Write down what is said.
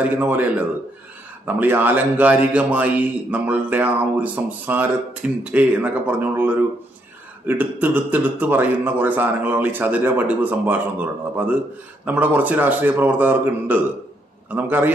സംസാരിക്കുന്ന പോലെയല്ല അത്. നമ്മൾ ഈ ആലങ്കാരികമായി നമ്മളുടെ ആ ഒരു സംസാരത്തിന്റെ എന്നൊക്കെ പറഞ്ഞുകൊണ്ടുള്ളൊരു എടുത്തെടുത്തെടുത്ത് പറയുന്ന കുറേ സാധനങ്ങളാണ് ഈ ചതുര വടിവ് സംഭാഷണം എന്ന് പറയുന്നത്. അപ്പം അത് നമ്മുടെ കുറച്ച് രാഷ്ട്രീയ പ്രവർത്തകർക്ക് ഉണ്ട്, അത് നമുക്കറിയാം.